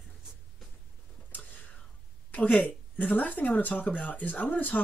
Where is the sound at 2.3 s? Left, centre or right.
Left.